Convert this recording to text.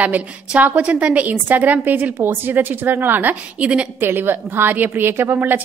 ചാക്കോച്ചൻ തന്റെ ഇൻസ്റ്റാഗ്രാം പേജിൽ പോസ്റ്റ് ചെയ്ത ചിത്രങ്ങളാണ് ഇതിന് തെളിവ്. ഭാര്യ പ്രിയയ്ക്കൊപ്പമുള്ള